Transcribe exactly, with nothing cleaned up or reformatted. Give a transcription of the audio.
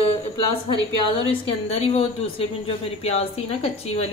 Plus हरी प्याज और इसके अंदर ही वो दूसरे में जो मेरी प्याज थी ना कच्ची वाली।